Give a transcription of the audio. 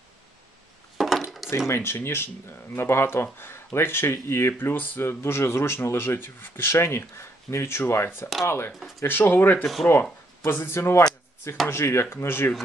Цей менший ніж набагато легший і плюс дуже зручно лежить в кишені, не відчувається. Але якщо говорити про позиціонування цих ножів як ножів.